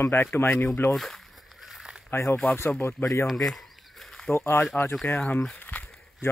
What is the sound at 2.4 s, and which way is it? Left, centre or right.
Speech, left.